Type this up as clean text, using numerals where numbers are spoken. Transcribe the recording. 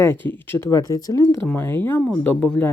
Третій і четвертий циліндр має яму, додаємо.